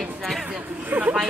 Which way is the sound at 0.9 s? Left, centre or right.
Right.